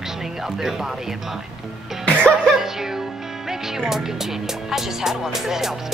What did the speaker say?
Of their body and mind. It relaxes you, makes you more congenial. I just had one of this. Helps.